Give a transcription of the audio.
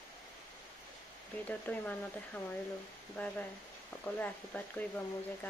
ভিডিঅ'টো ইমানতে সামৰিলোঁ। Bye bye. সকলোৱে আশীৰ্বাদ কৰিব মোৰ যে।